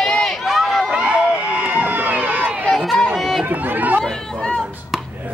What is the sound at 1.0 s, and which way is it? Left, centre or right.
Run, right.